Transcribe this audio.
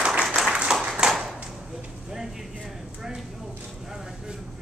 But thank you again, and Frank Noble, that I couldn't.